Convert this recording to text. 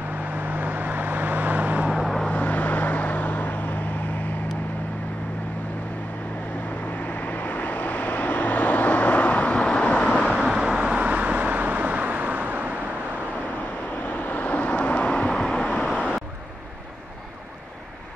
(no speech)